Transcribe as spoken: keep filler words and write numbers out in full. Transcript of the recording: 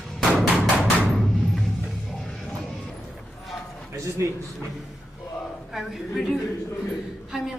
It's just me. Just me. Hi, we do. Hi, man.